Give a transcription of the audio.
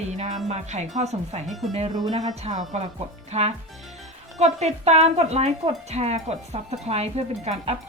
นะมาไขข้อสงสัยให้คุณได้รู้นะคะ ชาวกรกฎค่ะ กดติดตามกดไลค์กดแชร์กด Subscribe เพื่อเป็นการอัพ